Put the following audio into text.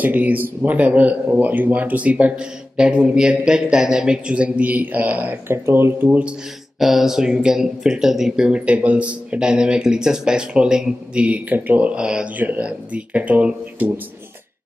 Cities, whatever you want to see, but that will be a bit dynamic using the control tools. So you can filter the pivot tables dynamically just by scrolling the control tools.